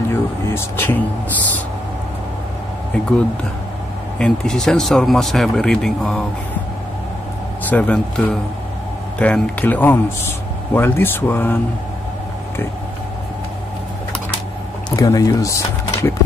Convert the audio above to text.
Is changed. A good NTC sensor must have a reading of 7 to 10 kiloohms, while this one, okay, gonna use clip.